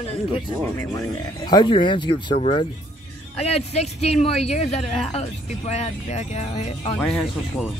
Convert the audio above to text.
How'd your hands get so red? I got 16 more years at her house before I had to back out here. Why your hands so swollen?